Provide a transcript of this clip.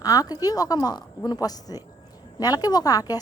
ఆకుకి ఒక గునుపు వస్తుంది. నెలకి ఒక ఆకేస్తాం.